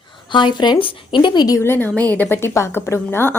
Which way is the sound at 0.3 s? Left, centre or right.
Left.